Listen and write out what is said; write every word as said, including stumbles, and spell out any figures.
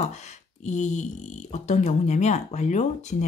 이 어떤 경우냐면 완료 진행.